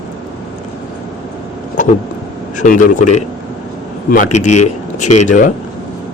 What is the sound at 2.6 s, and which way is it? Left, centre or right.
Speech, left.